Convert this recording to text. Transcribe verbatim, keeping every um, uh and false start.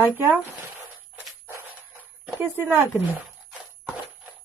Και στην άκρη.